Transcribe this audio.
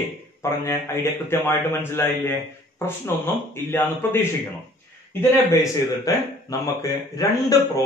പറഞ്ഞ ഐഡിയ കൃത്യമായിട്ട് മനസ്സിലായില്ലേ? പ്രശ്നമൊന്നും ഇല്ല എന്ന് പ്രതീക്ഷിക്കണം. ഇതിനെ ബേസ് ചെയ്തിട്ട് നമുക്ക് രണ്ട്